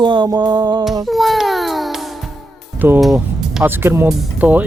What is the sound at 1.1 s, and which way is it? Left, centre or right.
Speech, centre.